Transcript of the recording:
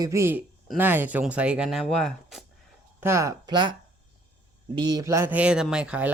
พี่น่าจะสงสัยกันนะว่า ถ้าพระ ดีพระแท้ทำไมขาย